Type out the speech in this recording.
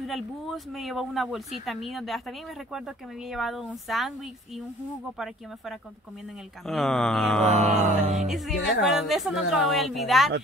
Al bus me llevó una bolsita a mí, donde hasta bien me recuerdo que me había llevado un sándwich y un jugo para que yo me fuera comiendo en el camino. Ah. Y sí, me acuerdo de eso, nunca me voy a olvidar.